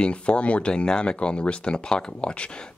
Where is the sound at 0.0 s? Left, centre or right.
Left.